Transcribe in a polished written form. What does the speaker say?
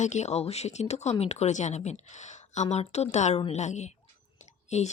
লাগে অবশ্যই কিন্তু কমেন্ট করে জানাবেন, আমার তো দারুণ লাগে। এই।